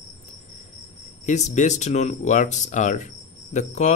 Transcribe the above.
His best known works are The Call